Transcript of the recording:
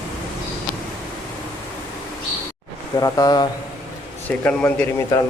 तर आता सेकंड मंदिर आहे मित्रांनो.